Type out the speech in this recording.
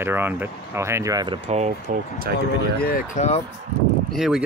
Later on, but I'll hand you over to Paul. Paul can take a video. Yeah, Carl. Here we go.